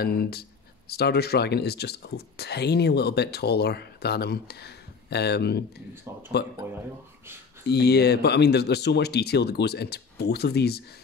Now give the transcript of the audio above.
And Stardust Dragon is just a tiny little bit taller than him. He's not a tiny boy either. Yeah, but I mean, there's so much detail that goes into both of these.